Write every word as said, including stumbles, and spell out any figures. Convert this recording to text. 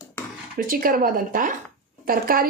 ರುಚಿಕರವಾದಂಥ ತರಕಾರಿ.